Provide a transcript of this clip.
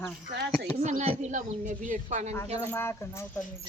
तुम्ही नाही दिला मग मी बिलेट पाण्याने केला. अगं, माझ्याकडं नव्हता मी.